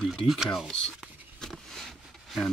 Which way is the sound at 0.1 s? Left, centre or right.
Centre.